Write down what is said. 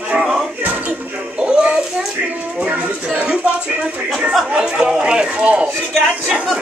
Oh, you about to break your She got you.